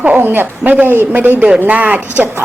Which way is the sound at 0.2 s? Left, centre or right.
Right.